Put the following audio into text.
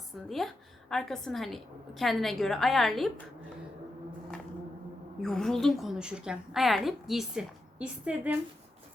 Diye arkasını hani kendine göre ayarlayıp, yoruldum konuşurken, ayarlayıp giysin istedim.